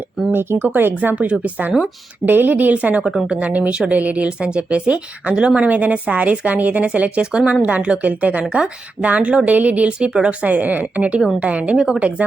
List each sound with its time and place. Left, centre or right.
0.3 s speech: right
3.0 s a woman's voice: centre
3.2 s speech: right
10.1 s speech: centre
10.4 s speech: right